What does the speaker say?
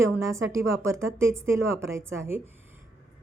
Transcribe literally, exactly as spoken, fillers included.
जेवणासाठी वापरतात तेच तेल वापरायचं आहे.